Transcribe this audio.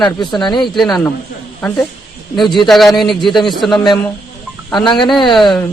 నడిపిస్తున్నాని ఇట్లనే అన్నాం. అంటే నువ్వు జీతగాని నీకు జీతం ఇస్తున్నాం మేము అన్నాగానే.